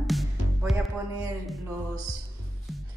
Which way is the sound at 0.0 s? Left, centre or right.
Centre.